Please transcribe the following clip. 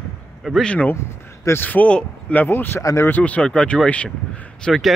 Original, there's 4 levels and there is also a graduation. So again,